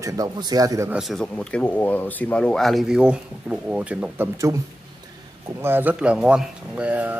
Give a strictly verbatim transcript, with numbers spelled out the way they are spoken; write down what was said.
Chuyển động của xe thì được sử dụng một cái bộ Shimano Alivio, một cái bộ chuyển động tầm trung cũng rất là ngon trong cái.